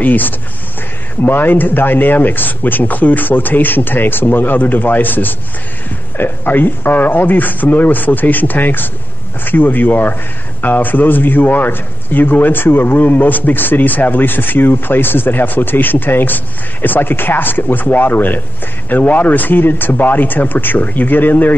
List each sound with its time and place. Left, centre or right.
0.0 s a man's voice: left